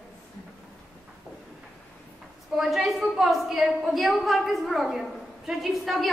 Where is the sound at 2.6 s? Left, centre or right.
Centre.